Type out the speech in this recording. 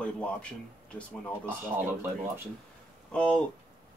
Playable option, just when all those stuff A hollow playable option. Well,